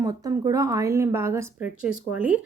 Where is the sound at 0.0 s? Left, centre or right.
Centre.